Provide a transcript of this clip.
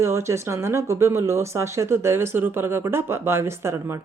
చేసినందున గొబ్బెమ్మలు సాక్షాత్తు దైవ స్వరూపాలుగా కూడా భావిస్తారనమాట.